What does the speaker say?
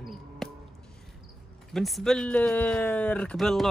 بالنسبة للركبه.